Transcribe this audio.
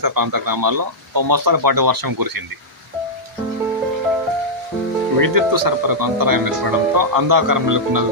ప్రాంత గ్రామాల్లో ఓ మోస్తరు పాటు వర్షం కురిసింది. విద్యుత్తు సరఫరాకు అంతరాయం ఏర్పడడంతో అంధాకారం నెలకొన్న.